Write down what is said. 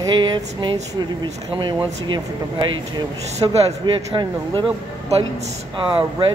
Hey, it's Maine's Food Reviews coming once again from the YouTube. So guys, we are trying the Little Bites red.